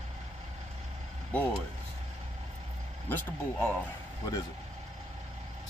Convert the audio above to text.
Boys. Mr. Boy, what is it?